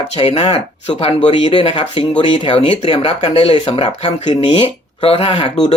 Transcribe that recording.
ชัยนาทสุพรรณบุรีด้วยนะครับ สิงห์บุรีแถวนี้เตรียมรับกันได้เลยสำหรับค่ำคืนนี้ เพราะถ้าหากดูโดย